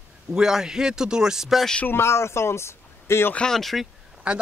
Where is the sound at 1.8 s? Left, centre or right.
Left.